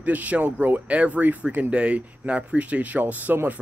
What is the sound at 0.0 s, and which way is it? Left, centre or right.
Speech, right.